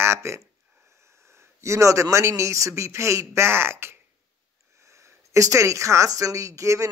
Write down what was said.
Happen. You know, the money needs to be paid back. Instead of constantly giving.